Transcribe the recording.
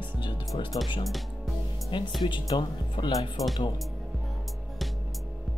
Just the first option, and switch it on for live photo.